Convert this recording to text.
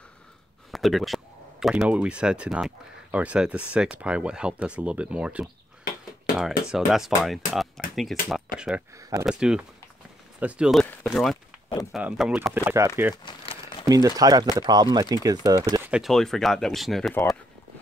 You know what we said to 9 or set it to 6, probably what helped us a little bit more too. All right, so that's fine. I think it's not pressure. Let's do a little one. I'm really confident trap here. I mean, the tie trap's not the problem. I think is the I totally forgot that we should far.